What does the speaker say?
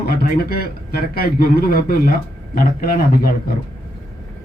ട്രെയിനൊക്കെ തിരക്കായിരിക്കും, എങ്കിലും കുഴപ്പമില്ല, നടക്കലാണ് അധികം ആൾക്കാരും.